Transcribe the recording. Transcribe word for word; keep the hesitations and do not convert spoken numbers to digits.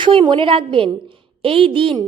অবশ্যই মনে রাখবেন, এই দিন।